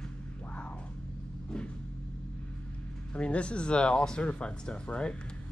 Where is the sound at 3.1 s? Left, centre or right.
Left.